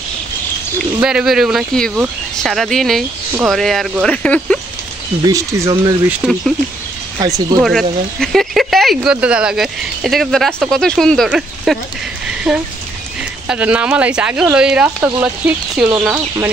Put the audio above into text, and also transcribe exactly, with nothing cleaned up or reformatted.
বেরো বেরোবো না কি হইব, সারাদিন এই ঘরে আর ঘরে। বৃষ্টি, জন্মের বৃষ্টি আইসি। এই গদ্দা লাগে, এই জায়গাতে রাস্তা কত সুন্দর। একটা নামালাইছে। আগে হলো এই রাস্তাগুলো ঠিক ছিল না, মানে।